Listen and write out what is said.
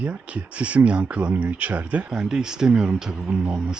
Yer ki sesim yankılanıyor içeride. Ben de istemiyorum tabii bunun olmasını.